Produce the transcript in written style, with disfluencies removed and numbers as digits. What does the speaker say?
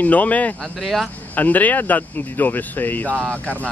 Il nome? Andrea. Andrea, di dove sei? Da Carnago.